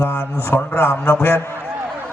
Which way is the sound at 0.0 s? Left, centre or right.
Left.